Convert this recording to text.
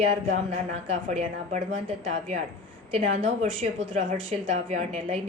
ગામના નાકા ફળિયાના બળવંત તાવિયાડ તેના 9 વર્ષીય પુત્ર હર્ષિલ તાવિયાડને લઈને.